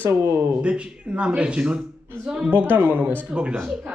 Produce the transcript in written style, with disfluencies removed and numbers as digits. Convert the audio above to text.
Deci n-am reținut. Bogdan mă numesc. Bogdan.